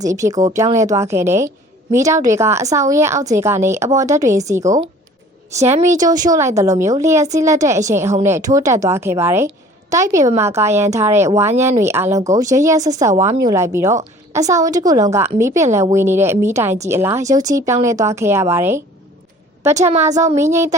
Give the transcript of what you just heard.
ကြီးအဖြစ်ကိုပြောင်းလဲသွားခဲ့တယ်။မီးတောက်တွေကအဆောက်အဦရဲ့အောက်ခြေကနေအပေါ်တက်တွေဆီကိုရမ်းမီကြိုးရှို့လိုက်တယ်လို့မျိုးလျှက်စီးလက်တဲ့အရှိန်အဟုန်နဲ့ထိုးတက်သွားခဲ့ပါတယ်။တိုက်ပြင်ပမှာကာရန်ထားတဲ့ဝါညမ်းတွေအားလုံးကိုရက်ရက်စက်စက်ဝါးမျိုလိုက်ပြီးတော့အဆောက်အဦတစ်ခုလုံးကမီးပင်လယ်ဝေနေတဲ့မီးတိုင်ကြီးအလားရုတ်ချည်းပြောင်းလဲသွားခဲ့ရပါတယ်။ပထမဆုံးမီးငိမ့်